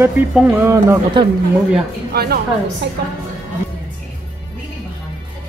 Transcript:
Pib poob no kuv thiaj movie.